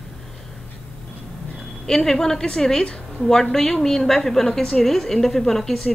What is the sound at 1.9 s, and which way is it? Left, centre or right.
A woman's voice, centre.